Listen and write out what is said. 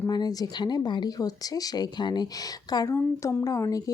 মানে যেখানে বাড়ি হচ্ছে সেইখানে। কারণ তোমরা অনেকে।